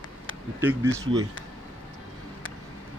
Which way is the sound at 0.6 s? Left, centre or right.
Centre.